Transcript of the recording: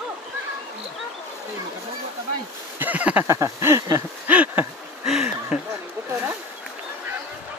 Ay, makadugo ta bay. Buto na.